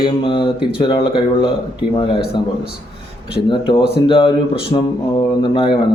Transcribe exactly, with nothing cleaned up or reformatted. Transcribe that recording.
തിരിച്ചു വരാനുള്ള കഴിവുള്ള ടീമാണ് രാജസ്ഥാൻ റോയൽസ്. പക്ഷേ ഇന്നലെ ടോസിന്റെ ആ ഒരു പ്രശ്നം നിർണായകമാണ്.